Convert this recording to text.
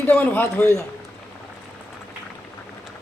আমার ভাত হয়ে যায়।